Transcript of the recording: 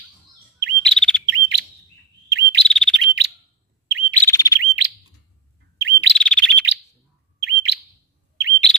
(no speech)